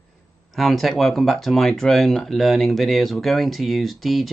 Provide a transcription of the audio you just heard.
Hamtech, welcome back to my drone learning videos. We're going to use DJI